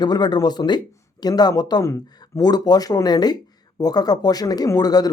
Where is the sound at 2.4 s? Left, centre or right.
Left.